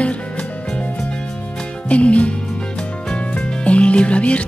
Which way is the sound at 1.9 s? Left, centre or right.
Left.